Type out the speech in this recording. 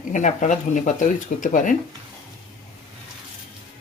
এখানে আপনারা ধনে পাতাও ইউজ করতে পারেন।